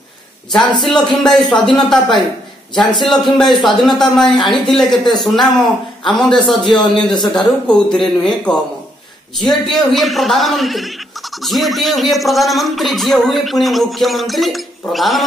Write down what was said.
ଝାନ୍ସୀ ଲକ୍ଷ୍ମୀବାଇ ସ୍ୱାଧୀନତା ପାଇଁ, ଝାନ୍ସୀ ଲକ୍ଷ୍ମୀବାଇ ସ୍ୱାଧୀନତା ପାଇଁ ଆଣିଥିଲେ କେତେ ସୁନାମ। ଆମ ଦେଶ ଝିଅ ଅନ୍ୟ ଦେଶ ଠାରୁ କୋଉଥିରେ ନୁହେଁ କମ। ଝିଅଟିଏ ହୁଏ ପ୍ରଧାନମନ୍ତ୍ରୀ, ଝିଅଟିଏ ହୁଏ ପ୍ରଧାନମନ୍ତ୍ରୀ, ଝିଅ ହୁଏ ପୁଣି ମୁଖ୍ୟମନ୍ତ୍ରୀ। ପ୍ରଧାନମନ୍ତ୍ରୀ।